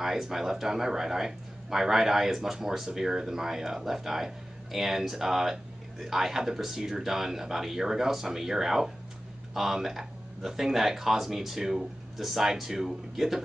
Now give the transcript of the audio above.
Eyes, my left eye and my right eye. My right eye is much more severe than my left eye, and I had the procedure done about a year ago, so I'm a year out. The thing that caused me to decide to get the